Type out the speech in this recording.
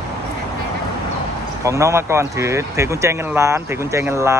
ของน้องมาก่อนถือกุญแจเงินล้านถือกุญแจเงินล้